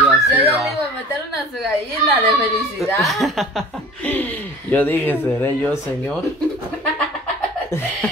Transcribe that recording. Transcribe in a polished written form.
Yo ya le iba a meter una su gallina de felicidad. Yo dije, ¿seré yo, señor?